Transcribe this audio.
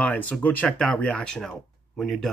So go check that reaction out when you're done.